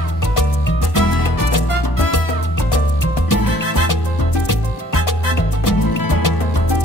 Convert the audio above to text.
(no speech)